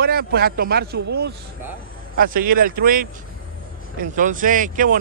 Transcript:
Ahora pues a tomar su bus, a seguir el trip. Entonces, qué bonito.